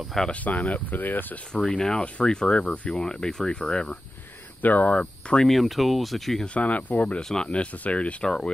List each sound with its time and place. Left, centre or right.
0.3 s speech: left
1.5 s speech: centre
2.9 s speech: centre
4.6 s speech: left
5.5 s speech: centre
6.4 s speech: left
7.2 s speech: centre
7.4 s speech: left